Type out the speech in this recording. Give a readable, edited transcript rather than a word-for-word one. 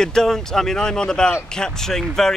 You don't, I mean, I'm on about capturing very